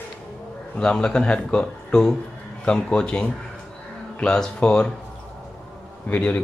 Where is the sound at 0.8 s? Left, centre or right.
Centre.